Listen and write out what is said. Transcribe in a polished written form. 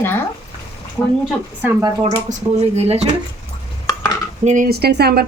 కొంచెం సాంబార్ పౌడర్ ఒక స్పూన్. ఇలా చూడు, నేను ఇన్స్టెంట్ సాంబార్.